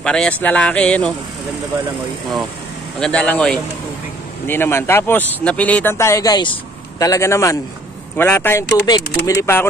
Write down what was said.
Parehas lalaki, eh, no? Maganda ba langoy? Oh, maganda langoy. Hindi naman. Tapos, napilitan tayo, guys. Talaga naman. Wala tayong tubig. Bumili pa ako.